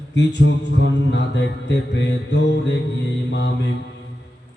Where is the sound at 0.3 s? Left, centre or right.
Left.